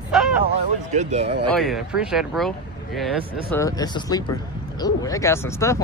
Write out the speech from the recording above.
Oh, it looks good though. I like it. Oh yeah, appreciate it, bro. Yeah, it's a sleeper. Ooh, they got some stuff.